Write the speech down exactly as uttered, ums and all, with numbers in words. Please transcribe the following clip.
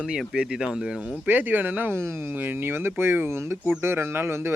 வந்து என் பேத்தி தான் வந்து வேணும். உன் பேத்தி வேணும்னா உன் நீ வந்து போய் வந்து கூட்டு ரெண்டு நாள் வந்து.